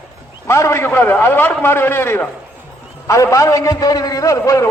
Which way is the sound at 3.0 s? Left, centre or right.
Left.